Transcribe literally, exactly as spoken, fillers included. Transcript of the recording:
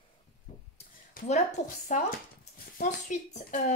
Voilà pour ça. Ensuite, euh,